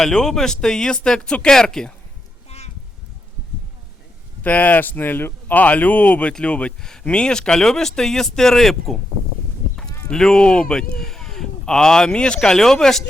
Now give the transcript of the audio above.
Любиш ти їсти цукерки? Теж не любить. А, любить, любить. Мішка, любиш ти їсти рибку? Любить. А Мішка, любиш